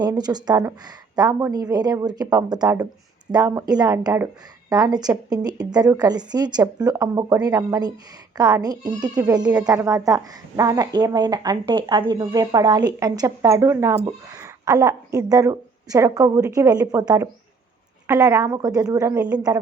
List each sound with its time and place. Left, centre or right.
0.0 s speech: centre